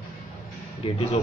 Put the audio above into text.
Gate is.